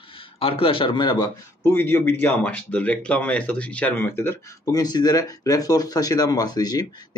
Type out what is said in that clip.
Arkadaşlar merhaba. Bu video bilgi amaçlıdır. Reklam veya satış içermemektedir. Bugün sizlere Reflor saşeden bahsedeceğim.